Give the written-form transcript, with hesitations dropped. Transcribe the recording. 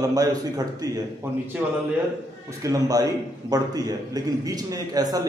लंबाई उसकी घटती है और नीचे वाला लेयर उसकी लंबाई बढ़ती है, लेकिन बीच में एक ऐसा।